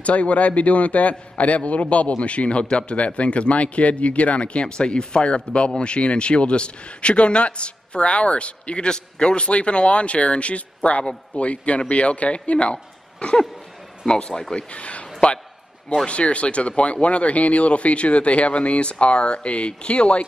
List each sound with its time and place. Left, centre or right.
0.0 s speech: left
4.6 s speech: left
8.8 s speech: left
12.7 s a sound: left
14.0 s a man's voice: left
14.7 s a man's voice: left
16.1 s speech: left